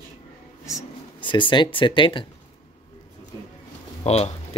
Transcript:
60, 70? Ó,